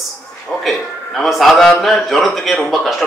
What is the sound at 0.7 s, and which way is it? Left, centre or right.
A man's voice, centre.